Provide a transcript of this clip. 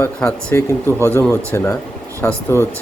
খাচ্ছে কিন্তু হজম হচ্ছে না, স্বাস্থ্য হচ্ছে।